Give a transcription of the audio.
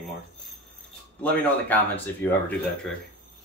Anymore. Let me know in the comments if you ever do that trick.